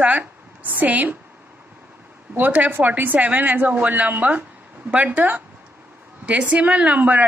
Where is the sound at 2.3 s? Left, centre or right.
Right.